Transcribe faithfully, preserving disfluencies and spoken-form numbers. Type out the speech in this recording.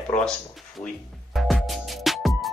A próxima. Fui.